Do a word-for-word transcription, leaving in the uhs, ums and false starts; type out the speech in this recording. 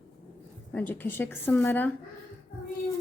Önce köşe kısımlara.